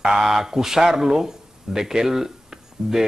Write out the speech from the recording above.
A acusarlo de que él